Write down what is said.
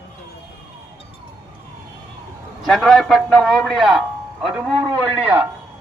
ಚನ್ನರಾಯಪಟ್ಟಣ ಹೋಬಳಿಯ 13 ಹಳ್ಳಿಯ.